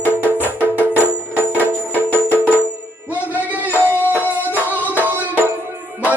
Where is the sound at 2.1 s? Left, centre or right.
Left.